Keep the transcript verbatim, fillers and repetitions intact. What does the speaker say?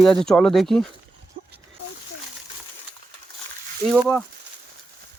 ঠিক আছে, চলো দেখি। এই বাবা।